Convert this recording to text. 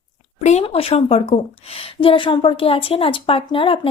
প্রেম ও সম্পর্ক। যারা সম্পর্কে আছেন, আজ পার্টনার আপনাকে